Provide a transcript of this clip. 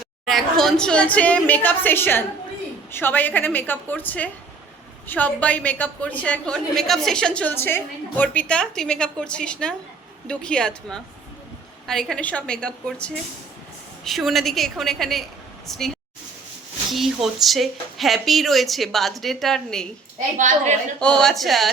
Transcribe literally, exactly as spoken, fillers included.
এখন চলছে makeup session, সবাই এখানে মেকআপ করছে, সবাই মেকআপ করছে, এখন মেকআপ সেশন চলছে। অর্পিতা, তুই মেকআপ করছিস না? দুঃখী আত্মা। আর এখানে সব মেকআপ করছে। সুমনাদিকে এখন এখানে স্নেহা কি হচ্ছে, হ্যাপি রয়েছে, বার্থডেটা আর নেই। ও আচ্ছা।